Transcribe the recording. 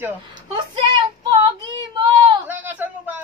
Jose, ang pogi mo! Lakasan mo ba?